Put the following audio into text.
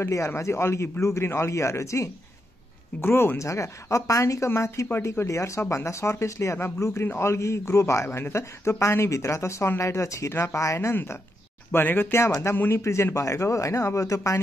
लेयरमा चाहिँ algae, blue green अल्गीहरू चाहिँ grow हुन्छ क्या। अब पानीको माथिपट्टिको लेयर, सबभन्दा surface लेयरमा blue green algae grow भयो भने त त्यो पानीभित्र त सनलाइट त छिर्न पाएन नि त, भनेको त्यहाँभन्दा मुनि प्रेजेन्ट भएको होइन। अब त्यो पानी।